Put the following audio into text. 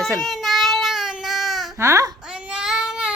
चल. हा.